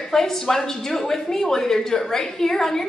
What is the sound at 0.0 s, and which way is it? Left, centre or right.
Speech, centre.